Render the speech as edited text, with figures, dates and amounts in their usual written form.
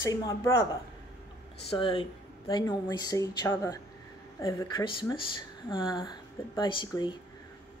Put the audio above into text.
See my brother. So they normally see each other over Christmas, but basically.